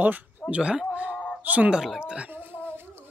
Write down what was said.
और जो है सुंदर लगता है।